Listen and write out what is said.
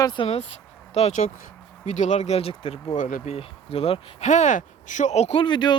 Yaparsanız daha çok videolar gelecektir. Bu öyle bir videolar. He, şu okul video.